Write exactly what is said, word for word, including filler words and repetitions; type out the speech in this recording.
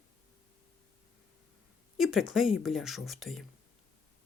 І приклеюю біля жовтої.